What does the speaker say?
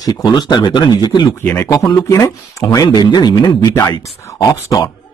সেই খোলসটার ভেতরে নিজেকে লুকিয়ে নেয়। কখন লুকিয়ে নেয়? When danger imminent betides of storm.